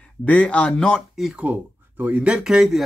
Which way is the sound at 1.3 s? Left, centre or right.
Right.